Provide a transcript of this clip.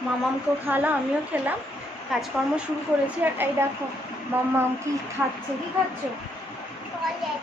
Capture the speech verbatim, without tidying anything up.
মামামকেও খাওয়ালাম, আমিও খেলাম। কাজকর্ম শুরু করেছি। আর এই দেখো মাম্মাম কি খাচ্ছে, কি খাচ্ছ?